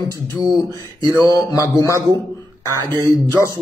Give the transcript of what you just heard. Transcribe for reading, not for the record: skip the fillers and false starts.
To do, you know, mago mago. They just